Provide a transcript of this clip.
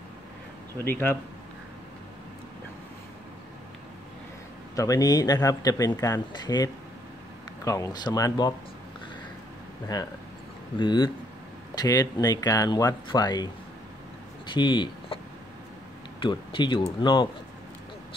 สวัสดีครับ ต่อไปนี้นะครับจะเป็นการ test กล่อง Smart Box นะฮะ หรือ test ในการวัดไฟ ที่ จุดที่อยู่นอก